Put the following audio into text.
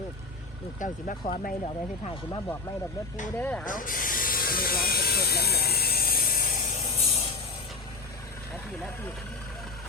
ลูกเต้าสิมาขอไม่ดอกแม่สุภาพสิมาบอกไม่ดอกเด้อปูเด้อเอา ลูกหลานโชคๆน้ำหนาม มาพี่มาพี่